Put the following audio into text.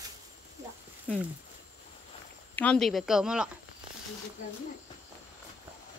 Ừ. Ngon gì phải cờ mà lọ.